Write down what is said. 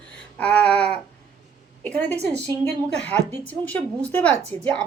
এখানে দেখছেন সিংহের মুখে হাত দিচ্ছে এবং সে বুঝতে পারছে যে।